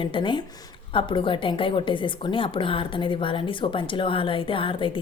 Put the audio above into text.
వెంటనే అప్పుడు టెంకాయ కొట్టేసేసుకుని అప్పుడు హారతి అనేది ఇవ్వాలండి. సో పంచలోహాలు అయితే హారతి అయితే.